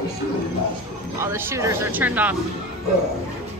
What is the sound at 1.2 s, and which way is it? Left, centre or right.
A woman's voice, centre.